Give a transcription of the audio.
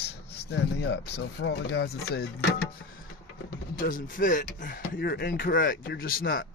Standing up. So for all the guys that say it doesn't fit, you're incorrect. You're just not.